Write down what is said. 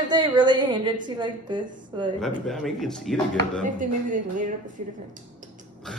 If they really hand it to you like this, like. That'd be bad. I mean, you can just eat it good though. If they maybe they laid it up a few different.